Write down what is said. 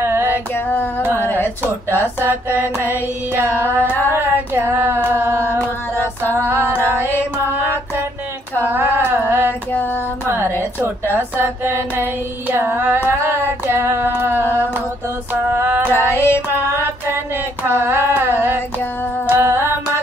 गया। मारे छोटा सा कन्हैया आ गया, मारा सारा ए माखन खा गया। मारे छोटा सा कन्हैया आ गया, वो तो सारा ए माखन खा गया।